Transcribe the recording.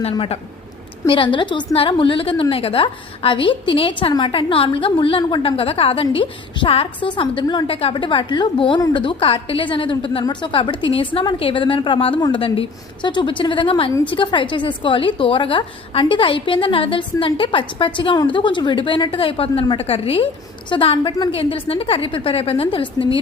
అనమాట. మీరు అందులో చూస్తున్నారా, ముళ్ళుల కింద ఉన్నాయి కదా, అవి తినేయచ్చు అనమాట. అంటే నార్మల్గా ముళ్ళు అనుకుంటాం కదా, కాదండి, షార్క్స్ సముద్రంలో ఉంటాయి కాబట్టి వాటిలో బోన్ ఉండదు, కార్టిలేజ్ అనేది ఉంటుంది అనమాట. సో కాబట్టి తినేసినా మనకి ఏ విధమైన ప్రమాదం ఉండదండి. సో చూపించిన విధంగా మంచిగా ఫ్రై చేసేసుకోవాలి దూరగా. అంటే ఇది అయిపోయిందని ఎలా తెలుస్తుందంటే పచ్చి పచ్చిగా ఉండదు, కొంచెం విడిపోయినట్టుగా అయిపోతుంది అనమాట కర్రీ. సో దాన్ని బట్టి మనకి ఏం తెలుస్తుందంటే కర్రీ ప్రిపేర్ అయిపోయిందని తెలుస్తుంది. మీరు.